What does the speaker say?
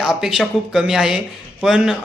अपेक्षा खूप कमी आहे, पण.